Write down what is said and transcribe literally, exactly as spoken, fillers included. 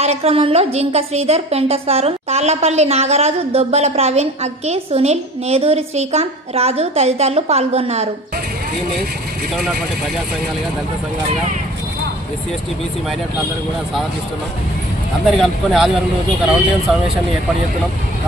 కార్యక్రమంలో జింక శ్రీధర్, పెంట స్వరుణ్, తాళ్లపల్లి నాగరాజు, దొబ్బల ప్రవీణ్, అక్కి సునీల్, నేదూరి శ్రీకాంత్, రాజు తదితరులు పాల్గొన్నారు. దీన్ని ఇక్కడ ఉన్నటువంటి ప్రజా సంఘాలుగా, దళిత సంఘాలుగా, SC, ST, BC మైనార్టీలు అందరూ కూడా స్వాగతిస్తున్నాం. అందరు కలుపుకొని ఆదివారం రోజు ఒక రౌండ్ టేబుల్ సమావేశాన్ని ఏర్పాటు చేస్తున్నాం.